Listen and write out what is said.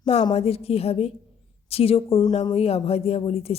মা, আমাদের কি হবে? চিরকরুণাময়ী অভয় দিয়া বলিতেছে।